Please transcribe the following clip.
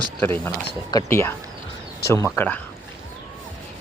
મસ્ત રીંગણા છે, કટિયા ચુમકડા.